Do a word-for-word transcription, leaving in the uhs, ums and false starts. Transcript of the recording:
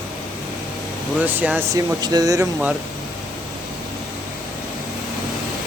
Burada C N C makinelerim var.